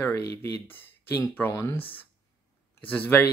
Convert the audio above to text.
Curry with king prawns. This is very